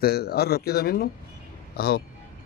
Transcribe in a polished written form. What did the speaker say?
تقرب كده منه اهو.